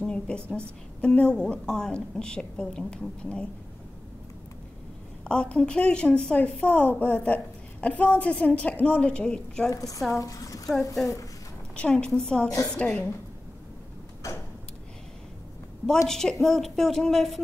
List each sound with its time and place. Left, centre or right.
0.0 s a woman's voice: centre
5.2 s a woman's voice: centre
9.7 s a woman's voice: left
11.7 s a woman's voice: centre
16.1 s a woman's voice: centre